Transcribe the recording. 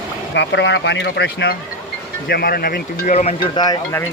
વાપરવાના પાણીનો પ્રશ્ન, જે અમારો નવીન ટ્યુબવેલો મંજૂર થાય, નવીન.